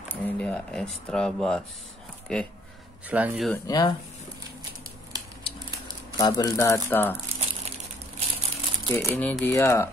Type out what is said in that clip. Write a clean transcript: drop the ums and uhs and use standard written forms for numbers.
Ini dia Extra Bass. Oke, selanjutnya kabel data. Oke, ini dia.